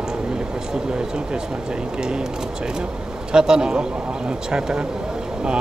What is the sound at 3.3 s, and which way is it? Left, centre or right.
Speech, centre.